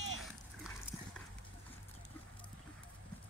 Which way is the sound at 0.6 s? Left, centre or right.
Centre.